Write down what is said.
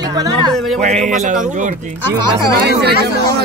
No, deberíamos de un vaso cada uno. Georgie. Sí, un vaso.